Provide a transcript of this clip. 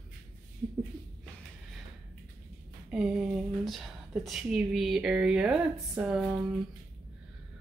And the TV area, it's